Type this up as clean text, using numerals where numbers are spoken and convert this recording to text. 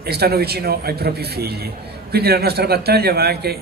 E stanno vicino ai propri figli. Quindi la nostra battaglia va anche